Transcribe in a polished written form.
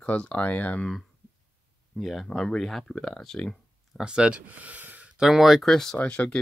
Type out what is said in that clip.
Because I am, yeah, I'm really happy with that actually. I said, don't worry, Chris, I shall give